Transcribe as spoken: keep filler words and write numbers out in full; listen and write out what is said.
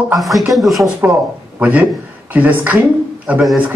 Africaine de son sport. Vous voyez, qui l'escrime, eh ben l'escrime.